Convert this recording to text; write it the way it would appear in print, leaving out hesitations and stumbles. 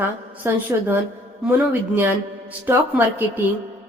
संशोधन, मनोविज्ञान, stock marketing.